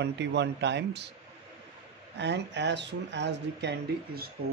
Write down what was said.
21 times, and as soon as the candy is